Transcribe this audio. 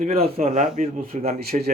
Biraz sonra biz bu sudan içeceğiz.